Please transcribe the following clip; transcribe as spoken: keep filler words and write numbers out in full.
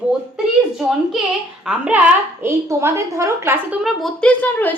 বত্রিশ জনকে আমরা এই তোমাদের ধরো ক্লাসে তোমরা বত্রিশ জন রয়েছো।